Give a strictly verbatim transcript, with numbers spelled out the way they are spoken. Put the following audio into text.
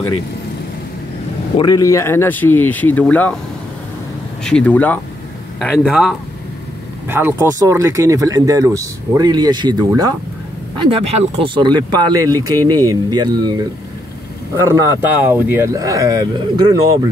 المغرب. وري لي أنا شي شي دولة شي دولة عندها بحال القصور اللي كاينين في الأندلس. وري لي شي دولة عندها بحال القصور، les palais اللي كاينين ديال غرناطة وديال آه غرونوبل.